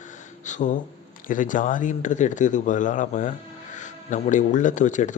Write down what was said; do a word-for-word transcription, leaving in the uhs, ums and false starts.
So இதை ஜாதின்றது எடுத்துக்கிறதுக்கு பதிலாக நம்ம நம்முடைய உள்ளத்தை வச்சு எடுத்து.